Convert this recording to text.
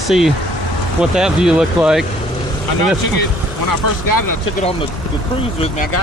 See what that view looked like. I know I took it when I first got it. I took it on the cruise with me. I got